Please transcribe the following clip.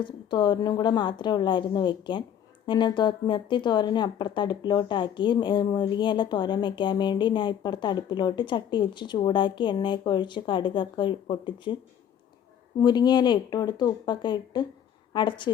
തോരനും കൂടെ മാത്രമേ ഉള്ളായിരുന്നു വെക്കാൻ. അങ്ങനെ മത്തി തോരനും അപ്പുറത്തെ അടുപ്പിലോട്ടാക്കി. മുരിങ്ങയില തോരൻ വെക്കാൻ വേണ്ടി ഞാൻ ഇപ്പുറത്തെ അടുപ്പിലോട്ട് ചട്ടി വെച്ച് ചൂടാക്കി എണ്ണയൊക്കെ ഒഴിച്ച് കടുകൊക്കെ പൊട്ടിച്ച് മുരിങ്ങയില ഇട്ട് കൊടുത്ത് ഉപ്പൊക്കെ ഇട്ട് അടച്ച്.